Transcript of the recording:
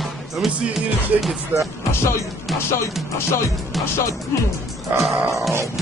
Let me see you eat a chicken, Steph. I'll show you. I'll show you. I'll show you. I'll show you. Oh.